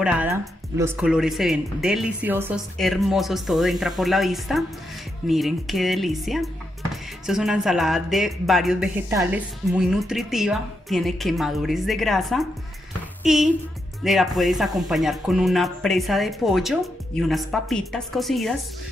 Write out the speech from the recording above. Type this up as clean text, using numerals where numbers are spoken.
Dorada, los colores se ven deliciosos, hermosos, todo entra por la vista. Miren qué delicia. Esto es una ensalada de varios vegetales, muy nutritiva, tiene quemadores de grasa y la puedes acompañar con una presa de pollo y unas papitas cocidas.